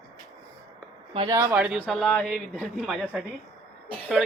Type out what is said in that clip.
माझ्या वाढदिवसाला हे विद्यार्थी माझ्यासाठी स्थळ.